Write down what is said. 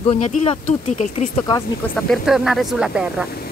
Vergogna, dillo a tutti che il Cristo cosmico sta per tornare sulla terra.